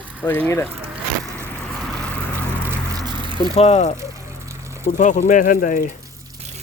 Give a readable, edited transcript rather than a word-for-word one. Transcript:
เอออย่างนี้แหละ คุณพ่อคุณแม่ท่านใด